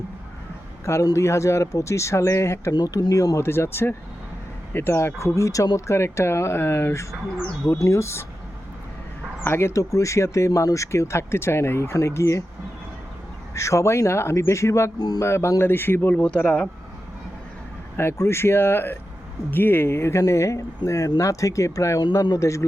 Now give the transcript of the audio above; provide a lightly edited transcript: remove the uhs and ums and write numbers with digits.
কারণ 2025 সালে একটা নতুন নিয়ম হতে যাচ্ছে। এটা খুবই চমৎকার একটা গুড নিউজ। আগে তো ক্রোয়েশিয়াতে মানুষ কেউ থাকতে চায় না এখানে গিয়ে, সবাই না, আমি বেশিরভাগ বাংলাদেশি বলবো, তারা ক্রোয়েশিয়া গিয়ে এখানে না থেকে প্রায় অন্যান্য দেশগুলো।